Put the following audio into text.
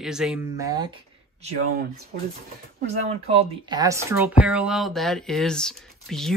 Is a Mac Jones. What is that one called? The Astral Parallel. That is beautiful.